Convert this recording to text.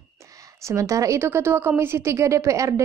Sementara itu, Ketua Komisi 3 DPRD